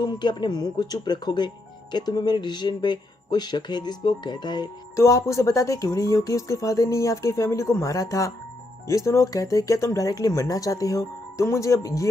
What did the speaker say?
तुम क्या अपने मुंह को चुप रखोगे? क्या तुम्हें मेरे डिसीजन पे कोई शक है? जिस पे वो कहता है तो आप उसे बताते क्यों नहीं हो कि उसके फादर ने ही आपके फैमिली को मारा था। ये सुनो कहते हैं क्या तुम डायरेक्टली मरना चाहते हो? तो मुझे अब ये।